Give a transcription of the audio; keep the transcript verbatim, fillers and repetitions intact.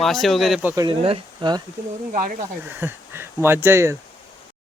मासे वगैरे पकडले ना. हा. तिथून वरून गाडी टाकायची. मज्जा येईल.